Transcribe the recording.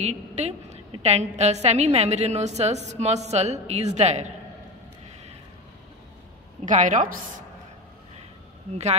Semimembranosus muscle is there. Gyrops.